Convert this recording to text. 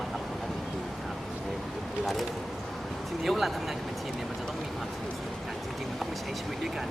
ครับค่อนข้างดีครับในเวลาเล่น ทีนี้เวลาทำงานกันเป็นทีมเนี่ยมันจะต้องมีความสนิทสนมกันจริงๆมันต้องไปใช้ชีวิตด้วยกัน